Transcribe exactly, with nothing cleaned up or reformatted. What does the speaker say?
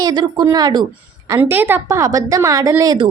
ఎదుర్కొన్నాడు. అంతే తప్ప అబద్ధం ఆడలేదు.